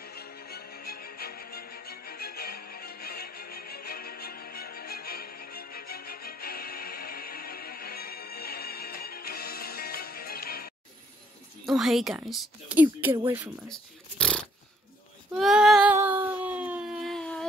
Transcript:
Oh, hey guys. You get away from us. Ah!